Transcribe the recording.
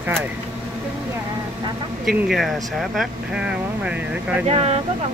Coi. Chân gà sả tắc. Chân gà sả tắc ha, món này để coi. Có còn.